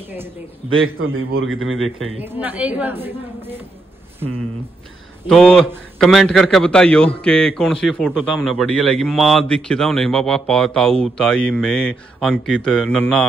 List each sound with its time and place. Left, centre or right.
0.9 s a man's voice: right
2.2 s a woman's voice: centre
5.3 s a man's voice: centre